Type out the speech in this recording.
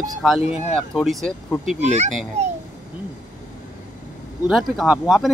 Chips खा लिए हैं, अब थोड़ी से फ्रूटी पी लेते हैं। उधर पे कहाँ, वहाँ पे।